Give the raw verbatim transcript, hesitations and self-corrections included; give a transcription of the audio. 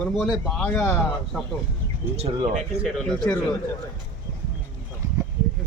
మునుమోలే బాగా శబ్దం. ఈ చెరువులో. ఈ చెరువులో.